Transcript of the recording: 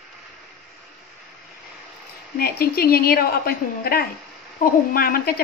เนี่ยจริงๆอย่างนี้เราเอาไปหุงก็ได้พอหุงมามันก็จะ